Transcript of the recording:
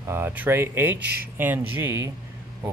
Tray H and G will